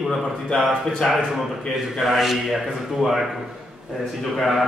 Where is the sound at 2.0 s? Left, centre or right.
Centre.